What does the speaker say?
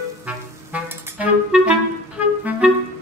(no speech)